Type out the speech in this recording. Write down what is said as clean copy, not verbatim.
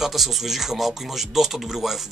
Се освежиха малко, имаше доста добри лайфове.